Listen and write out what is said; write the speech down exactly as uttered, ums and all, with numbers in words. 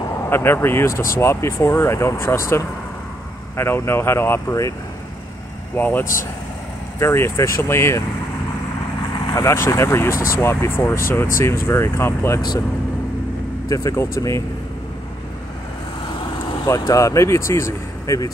I've never used a swap before. I don't trust them. I don't know how to operate wallets very efficiently, and I've actually never used a swap before, so it seems very complex and difficult to me. But uh, maybe it's easy. Maybe it's